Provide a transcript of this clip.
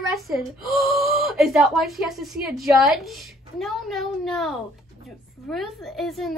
Arrested. Is that why she has to see a judge? No, no, no. Ruth is in